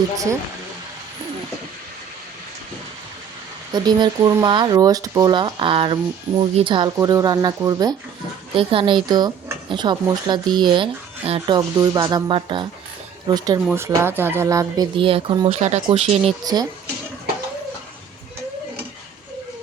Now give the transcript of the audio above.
দিচ্ছে। তো ডিমের কুরমা, রোস্ট, পোলাও আর মুরগি ঝাল করেও রান্না করবে। তো এখানেই তো সব মশলা দিয়ে টক দই, বাদাম বাটা, রোস্টের মশলা যা যা লাগবে দিয়ে এখন মশলাটা কষিয়ে নিচ্ছে।